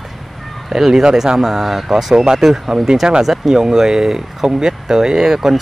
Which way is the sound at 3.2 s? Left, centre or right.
Centre.